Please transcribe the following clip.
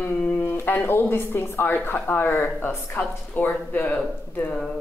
And all these things are sculpted, or the